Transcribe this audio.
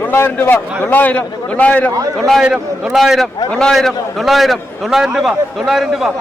900 രൂപ, 900, 900, 900, 900, 900, 900, 900 രൂപ, 900 രൂപ.